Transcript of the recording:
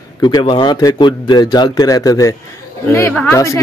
क्योंकि वहाँ थे कुछ जागते रहते थे। नहीं, वहाँ 10।